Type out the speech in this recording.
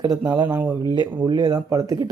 இருக்கிறதுனால நாங்கள் உள்ளே தான் படுத்துக்கிட்டு.